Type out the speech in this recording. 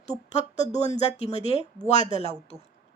तू फक्त दोन जातीमध्ये वाद लावतो.